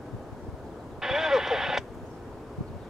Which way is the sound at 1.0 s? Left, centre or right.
Centre.